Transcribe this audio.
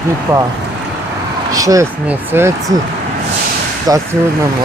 Tipa 6 mjeseci da si uzmemo.